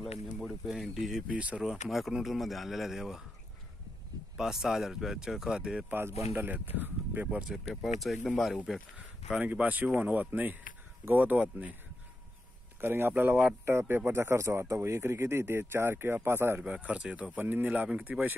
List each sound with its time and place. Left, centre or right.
0.0 s speech: centre
1.2 s speech: centre
1.6 s speech: centre
4.4 s speech: centre
5.9 s speech: right
7.2 s speech: centre
7.5 s speech: centre
8.9 s speech: centre
12.8 s speech: right
16.6 s speech: centre
17.4 s speech: right